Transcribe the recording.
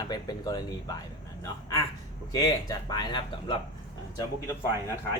เป็นกรณีไปแบบนั้นเนาะอ่ะโอเค จัดไปนะครับสำหรับจัมโบ้กินรถไฟนะคะ